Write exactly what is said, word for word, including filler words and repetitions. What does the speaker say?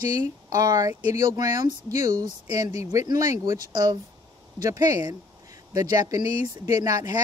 Are ideograms used in the written language of Japan. The Japanese did not have.